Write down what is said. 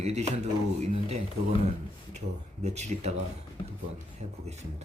에디션도 있는데 그거는 저 며칠 있다가 한번 해보겠습니다.